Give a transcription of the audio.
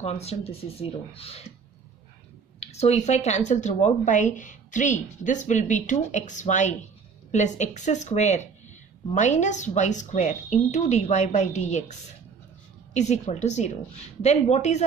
Constant, this is 0. So if I cancel throughout by 3, this will be 2xy plus x square minus y square into dy by dx is equal to 0. Then what is